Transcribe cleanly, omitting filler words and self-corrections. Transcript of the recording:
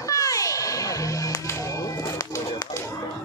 はい。